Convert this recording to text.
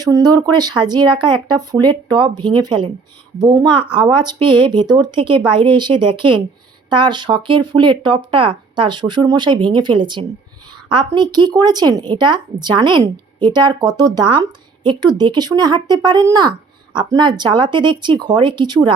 সুন্দর করে সাজিয়ে রাখা একটা ফুলের টব ভেঙে ফেলেন। বৌমা আওয়াজ পেয়ে ভেতর থেকে বাইরে এসে দেখেন তার শখের ফুলের টবটা তার শ্বশুরমশাই ভেঙে ফেলেছেন। আপনি কি করেছেন এটা জানেন? এটার কত দাম? একটু দেখে শুনে হাঁটতে পারেন না? আপনার জ্বালাতে দেখছি ঘরে কিছু।